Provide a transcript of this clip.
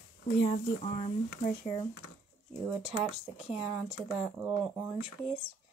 We have the arm right here. You attach the can onto that little orange piece.